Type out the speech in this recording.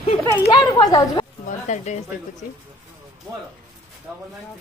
ଏବେ ଇଆଡ଼େ କୁହାଯାଉଛି। ବନ୍ତା ଡ୍ରେସ୍ ଦେଖୁଛି।